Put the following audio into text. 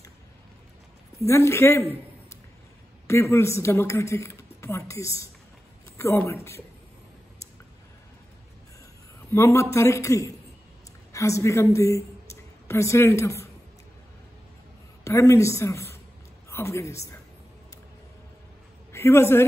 Then came People's Democratic Party's government. Muhammad Taraki has become the President of Prime Minister of Afghanistan. He was very